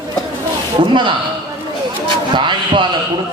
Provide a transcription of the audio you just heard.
உண்மைதான். தாய்ப்பாலை.